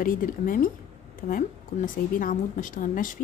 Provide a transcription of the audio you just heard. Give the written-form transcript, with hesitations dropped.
الوريد الامامي. تمام، كنا سايبين عمود ما اشتغلناش فيه.